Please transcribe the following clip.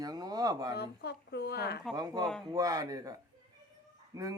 หยังเนาะบาด พร้อม นี้ ครอบครัว พร้อม พร้อมครอบครัวนี่ก็หนึ่ง